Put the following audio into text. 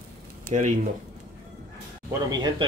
Qué lindo. Bueno, mi gente,